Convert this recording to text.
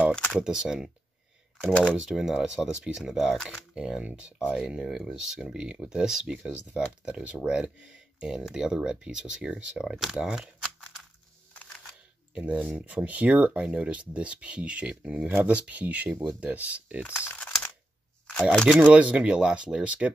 Out, put this in, and while I was doing that, I saw this piece in the back, and I knew it was going to be with this because the fact that it was red and the other red piece was here, so I did that. And then from here, I noticed this P shape, and when you have this P shape with this, I didn't realize it was going to be a last layer skip.